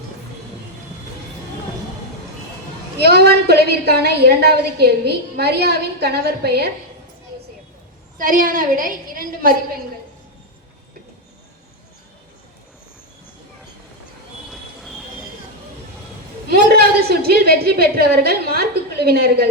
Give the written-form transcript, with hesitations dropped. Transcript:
யோவான் குழுவிற்கான இரண்டாவது கேள்வி, மரியாவின் கணவர் பெயர்? சரியான விடை. 2 மதிப்பெண்கள். மூன்றாவது சுற்றில் வெற்றி பெற்றவர்கள் மார்க் குழுவினர்கள்.